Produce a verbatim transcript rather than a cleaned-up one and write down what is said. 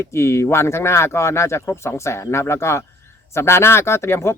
กี่วันข้างหน้าก็น่าจะครบ สองแสนนะครับ แล้วก็สัปดาห์หน้าก็เตรียมพบ